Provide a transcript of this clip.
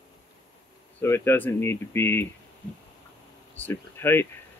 So it doesn't need to be super tight.